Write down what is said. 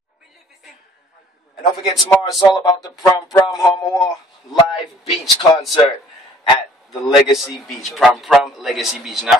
And don't forget, tomorrow it's all about the Prampram Homowo live beach concert at the Legacy Beach, Prampram Legacy Beach. Now, I